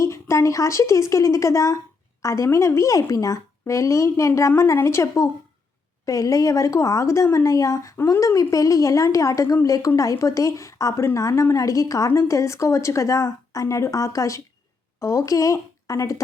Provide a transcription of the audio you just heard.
తన్ని హర్షి తీసుకెళ్ళింది కదా, అదేమైనా వీఐపీనా? వెళ్ళి నేను రమ్మన్నానని చెప్పు. పెళ్ళయ్యే వరకు ఆగుదామన్నయ్యా, ముందు మీ పెళ్ళి ఎలాంటి ఆటంకం లేకుండా అయిపోతే అప్పుడు నాన్నమ్మని అడిగి కారణం తెలుసుకోవచ్చు కదా అన్నాడు ఆకాష్. ఓకే అన్నట్టు.